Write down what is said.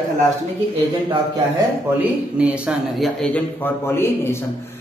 Last में कि agent of क्या है, पॉलिनेशन या agent for pollination.